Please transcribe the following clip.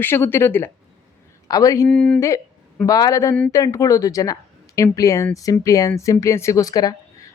ವಿಷಯ ಗೊತ್ತಿರೋದಿಲ್ಲ. ಅವರ ಹಿಂದೆ ಬಾಲದಂತೆ ಅಂಟ್ಕೊಳ್ಳೋದು ಜನ, ಇಂಪ್ಲಿಯನ್ಸ್, ಇಂಪ್ಲಿಯನ್ಸ್, ಇಂಪ್ಲಿಯನ್ಸಿಗೋಸ್ಕರ.